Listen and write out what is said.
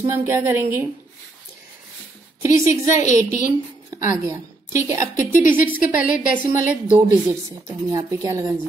इसमें हम क्या करेंगे, 3 6 18 आ गया, ठीक है। अब कितनी डिजिट्स के पहले डेसिमल है, 2 डिजिट्स है, तो हम यहाँ पे क्या लगाएंगे,